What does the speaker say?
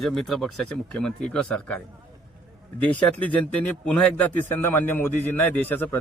मित्र पक्षाचे मुख्यमंत्री किंवा सरकार आहे. देशातली जनतेने पुन्हा एकदा तिसऱ्यांदा मान्य मोदीजींना या देशाचं.